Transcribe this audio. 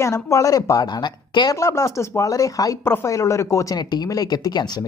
വളരെ പാടാണ്. കേരള ബ്ലാസ്റ്റേഴ്സ് വളരെ ഹൈ പ്രൊഫൈലുള്ള ഒരു കോച്ചിനെ ടീമിലേക്ക് എത്തിക്കാൻ ശ്രമിച്ചു.